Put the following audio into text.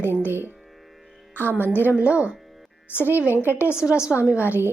ఆ మందిరంలో శ్రీ వెంకటేశ్వర స్వామి వారి